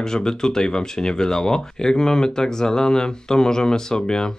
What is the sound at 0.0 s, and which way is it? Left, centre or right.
Speech, left.